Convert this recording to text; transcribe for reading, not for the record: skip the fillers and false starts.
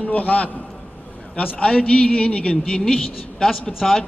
Nur raten, dass all diejenigen, die nicht das bezahlt